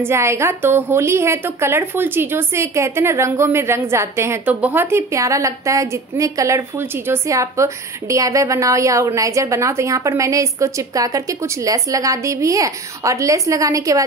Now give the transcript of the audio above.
जाएगा। तो होली है तो कलरफुल चीजों से कहते हैं ना रंगों में रंग जाते हैं, तो बहुत ही प्यारा लगता है जितने कलरफुल चीजों से आप DIY बनाओ या ऑर्गेनाइजर बनाओ। तो यहाँ पर मैंने इसको चिपका करके कुछ लेस लगा दी भी है और लेस लगाने के बाद।